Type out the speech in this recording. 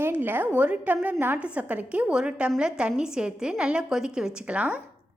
பேனில் 1 டம்ளர் நாட்டு சர்க்கரைக்கு 1 டம்ளர் தண்ணி சேர்த்து நல்லா கொதிக்க வச்சுக்கலாம்.